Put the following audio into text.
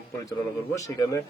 পরিচালনা করব। সেখানে।